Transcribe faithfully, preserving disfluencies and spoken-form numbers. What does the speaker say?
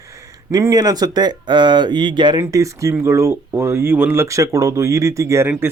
ನಿಮ್ಗೇನನ್ಸುತ್ತೆ ಈ ಗ್ಯಾರಂಟಿ ಸ್ಕೀಮ್ಗಳು, ಈ ಒಂದು ಲಕ್ಷ ಕೊಡೋದು, ಈ ರೀತಿ ಗ್ಯಾರಂಟಿ?